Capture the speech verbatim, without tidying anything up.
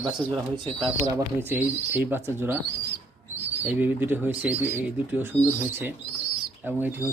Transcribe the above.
বাচ্চা জোড়া হয়েছে। তারপর আবার হয়েছে এই এই বাচ্চা জোড়া, এই বেবি দুটো হয়েছে, এই দুটিও সুন্দর হয়েছে। এবং এটি।